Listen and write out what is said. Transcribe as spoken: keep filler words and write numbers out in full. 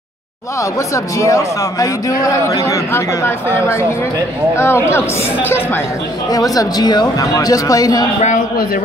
Vlog. What's up, Gio? What's up, man? How you doing? How you doing? Pretty good, pretty good. Life fan right here. Oh, yo, kiss my ass. Yeah, what's up, Gio? Just Not much, man. Played him. Round, was it?